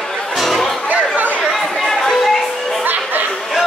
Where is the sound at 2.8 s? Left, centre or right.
Right.